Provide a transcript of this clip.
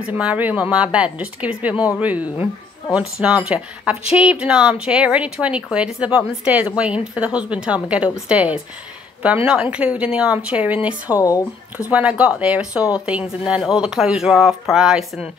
In my room on my bed, just to give us a bit more room. I wanted an armchair. I've achieved an armchair, only 20 quid. It's at the bottom of the stairs. I'm waiting for the husband to help me get upstairs. But I'm not including the armchair in this haul because when I got there I saw things and then all the clothes were half price and